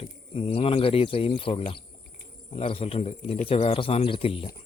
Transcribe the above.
മൂന്നെണ്ണം കയറി സെയിം ഫ്രോഗിലാണ്. നല്ല റിസൾട്ടുണ്ട്. ഇതിന്റെ വേറെ സാധനം എടുത്തില്ല.